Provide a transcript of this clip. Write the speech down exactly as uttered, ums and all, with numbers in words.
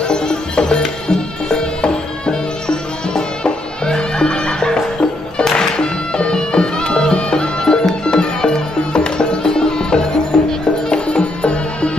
(no speech)